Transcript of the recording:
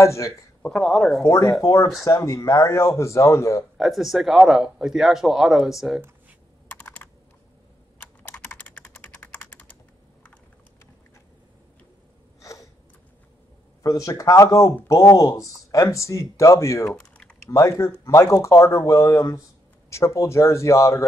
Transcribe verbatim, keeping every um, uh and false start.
Magic. What kind of autograph is that? forty-four of seventy, Mario Hezonja. That's a sick auto. Like, the actual auto is sick. For the Chicago Bulls, M C W, Michael, Michael Carter Williams, triple jersey autograph.